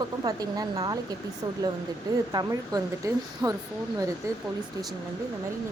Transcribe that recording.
பக்கம் பார்த்தீங்கன்னா நாளைக்கு எபிசோடில் வந்துட்டு தமிழுக்கு வந்துட்டு ஒரு ஃபோன் வருது போலீஸ் ஸ்டேஷன்லேருந்து. இந்த மாதிரி.